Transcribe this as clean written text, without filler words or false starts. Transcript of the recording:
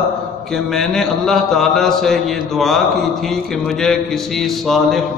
कि मैंने अल्लाह ताला से ये दुआ की थी कि मुझे किसी सालिह।